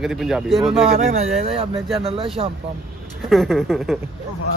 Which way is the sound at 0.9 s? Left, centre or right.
Right.